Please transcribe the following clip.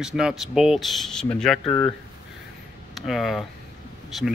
Nuts, bolts, some injector